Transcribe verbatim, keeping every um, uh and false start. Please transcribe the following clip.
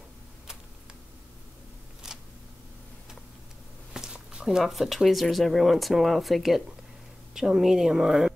Clean off the tweezers every once in a while if they get gel medium on them.